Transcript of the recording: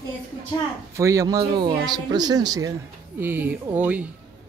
Fue llamado a su presencia y hoy